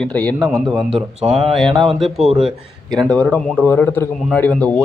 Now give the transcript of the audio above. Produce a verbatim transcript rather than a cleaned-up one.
எண்ணம் வந்து வந்துடும். ஸோ ஏன்னா வந்து இப்போ ஒரு இரண்டு வருடம் மூன்று வருடத்திற்கு முன்னாடி வந்த.